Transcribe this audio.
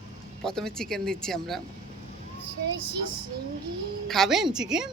প্রথমে চিকেন দিচ্ছি আমরা। খাবেন চিকেন?